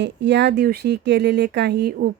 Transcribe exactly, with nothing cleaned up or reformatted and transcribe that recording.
या दिवशी केलेले काही उप.